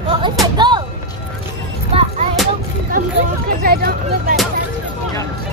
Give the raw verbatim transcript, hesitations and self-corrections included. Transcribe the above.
Well, if I go, but I don't think I'm going because I don't live at that.